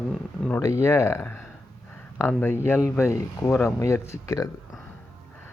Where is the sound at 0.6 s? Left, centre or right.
Left.